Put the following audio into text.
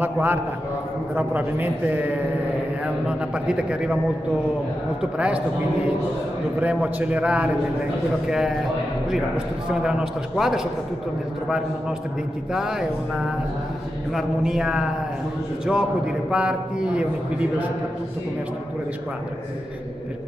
La quarta, però probabilmente è una partita che arriva molto, molto presto, quindi dovremo accelerare in quello che è così, la costruzione della nostra squadra e soprattutto nel trovare una nostra identità e un'armonia di gioco, di reparti e un equilibrio soprattutto come struttura di squadra. Per